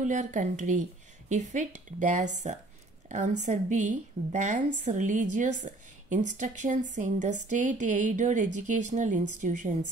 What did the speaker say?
Country if it dash. Answer B, bans religious instructions in the state aided educational institutions.